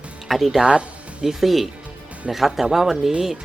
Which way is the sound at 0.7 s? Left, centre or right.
Right.